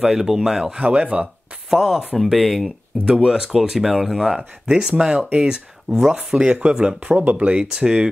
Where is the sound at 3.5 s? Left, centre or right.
Centre.